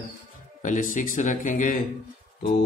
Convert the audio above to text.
पहले 6 रखेंगे तो।